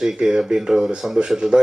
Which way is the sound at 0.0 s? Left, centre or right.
Centre.